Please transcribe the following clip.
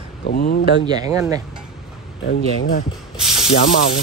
Cũng đơn giản anh nè, đơn giản thôi, vỏ mòn.